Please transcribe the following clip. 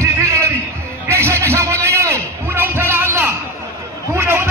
2.5. Gaishe ka shagon ɗan yalo, buɗe wuta da Allah, buɗe wuta.